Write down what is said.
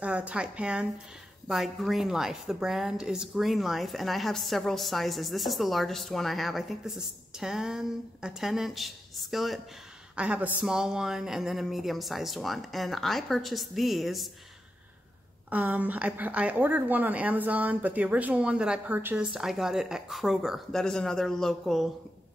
Type pan by GreenLife. The brand is GreenLife, and I have several sizes. This is the largest one I have. I think this is a 10-inch skillet. I have a small one and then a medium-sized one. And I purchased these. I ordered one on Amazon, but the original one that I purchased, I got it at Kroger. That is another local